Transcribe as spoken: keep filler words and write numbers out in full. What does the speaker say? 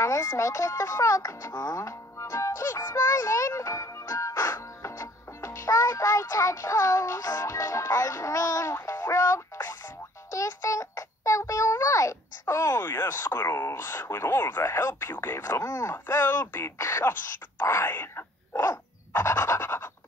Manners maketh the frog. Huh? Keep smiling. Bye-bye, tadpoles. I mean frogs. Do you think they'll be all right? Oh, yes, squirrels. With all the help you gave them, they'll be just fine. Oh.